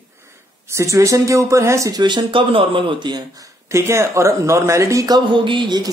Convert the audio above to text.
Situation के ऊपर है, सिचुएशन कब नॉर्मल होती है, ठीक है, और नॉर्मेलिटी कब होगी ये।